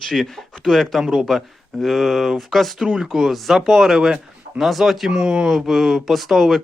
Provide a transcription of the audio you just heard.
Чи хто як там робить, в каструльку запарили, назад йому поставили.